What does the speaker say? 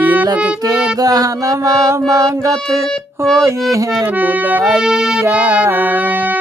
तिलक के गहनमा मांगत होई है मुदैया।